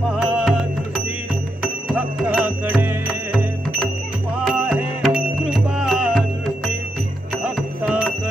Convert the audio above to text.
दृष्टी भक्ताकडे पाहे, कृपा दृष्टी भक्ताकडे.